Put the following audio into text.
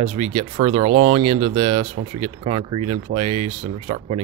As we get further along into this, once we get the concrete in place and we start putting